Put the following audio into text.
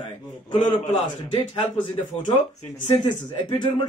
Chloroplast. That helps in the photosynthesis. Epidermal.